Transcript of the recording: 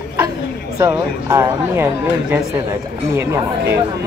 So, me, I just say that me, I'm okay.